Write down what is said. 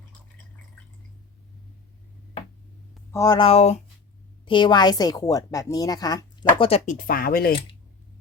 พอเรา เทไวน์ใส่ขวดแบบนี้นะคะ เราก็จะปิดฝาไว้เลย